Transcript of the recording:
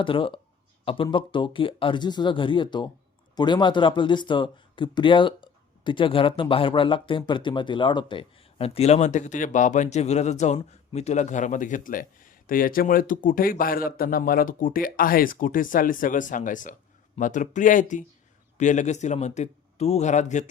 मात्र आपण बघतो की अर्जुनसुद्धा घरी येतो. पुढे मात्र आपल्याला दिसतं की प्रिया तिच्या घरातनं बाहेर पडायला लागते आणि प्रतिमा तिला अडवते आणि तिला म्हणते की तुझ्या बाबांच्या विरोधात जाऊन मी तुला घरामध्ये घेतलंय, तर याच्यामुळे तू कुठेही बाहेर जाताना मला तू कुठे आहेस, कुठे चालली सगळं सांगायचं. मात्र प्रिया आहे ती, प्रिया लगेच तिला म्हणते तू घरात घेतलं.